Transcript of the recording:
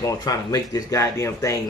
Gonna try to make this goddamn thing.